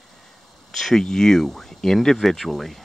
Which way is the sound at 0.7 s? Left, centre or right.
Centre.